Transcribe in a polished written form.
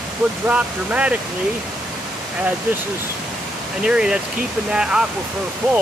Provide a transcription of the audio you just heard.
would drop dramatically, as this is an area that's keeping that aquifer full.